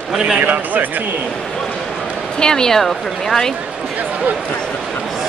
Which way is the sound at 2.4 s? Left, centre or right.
Centre.